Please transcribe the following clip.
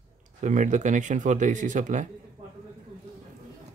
So I made the connection for the AC supply.